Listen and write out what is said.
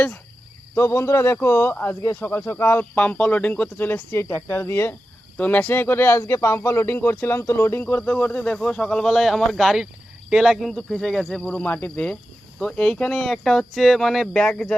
তো বন্ধুরা দেখো, আজকে সকাল সকাল পাম্পা লোডিং করতে চলে এসেছি এই ট্র্যাক্টর দিয়ে। তো মেশিনে করে আজকে পাম্পা লোডিং করছিলাম। তো লোডিং করতে করতে দেখো সকালবেলায় আমার গাড়ির টেলা কিন্তু ফেসে গেছে পুরো মাটিতে। তো এইখানেই একটা হচ্ছে মানে ব্যাগ।